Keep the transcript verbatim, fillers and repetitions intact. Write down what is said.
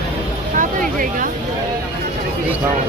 তাড়াতাড়ি জায়গা।